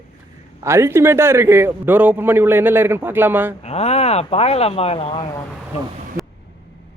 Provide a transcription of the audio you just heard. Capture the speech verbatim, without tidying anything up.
அல்டிமேட்டா இருக்கு. Door open பண்ணி உள்ள என்னெல்லாம் இருக்குன்னு பார்க்கலாமா? ஆ, பார்க்கலாம் பார்க்கலாம், வாங்க வாங்க.